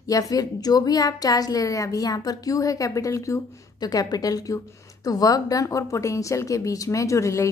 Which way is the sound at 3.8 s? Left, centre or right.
Left.